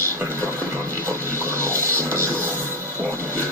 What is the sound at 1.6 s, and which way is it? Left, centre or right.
Music, right.